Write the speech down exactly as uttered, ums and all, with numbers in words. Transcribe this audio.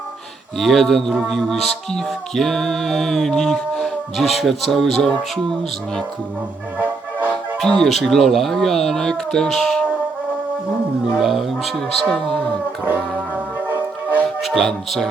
Jeden, drugi whisky w kielich, gdzie świat cały z oczu znikł. Pijesz i Lola, Janek też. Ululałem się sakrą. W szklance.